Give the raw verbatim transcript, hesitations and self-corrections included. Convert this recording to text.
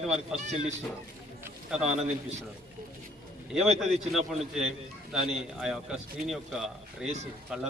వారికి ఫస్ట్ చెల్లిస్తున్నారు కదా, ఆనందం తినిపిస్తున్నారు. ఏమవుతుంది, చిన్నప్పటి నుంచే దాని ఆ యొక్క స్క్రీన్ యొక్క రేసు కళ్ళ.